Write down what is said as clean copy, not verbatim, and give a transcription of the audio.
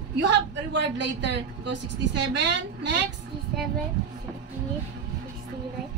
You have reward later. Go 67. Next. 67, 68, 69.